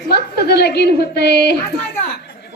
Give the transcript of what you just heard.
मग तुझं लगीन होतंय. असं आहे का?